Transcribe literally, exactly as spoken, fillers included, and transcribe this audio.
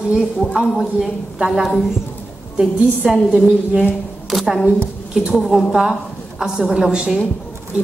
Ou envoyer dans la rue des dizaines de milliers de familles qui ne trouveront pas à se reloger.